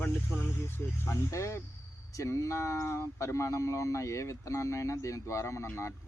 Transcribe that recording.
పండించుకోవాలని తీసుకోవచ్చు. అంటే చిన్న పరిమాణంలో ఉన్న ఏ విత్తనాన్నైనా దీని ద్వారా మనం.